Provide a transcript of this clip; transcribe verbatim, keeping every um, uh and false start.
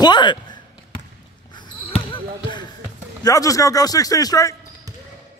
What? Y'all just gonna go sixteen straight?